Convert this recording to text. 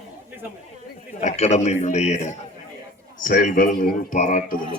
அகாடமியினுடைய செயல்கள் பாராட்டுதலும்.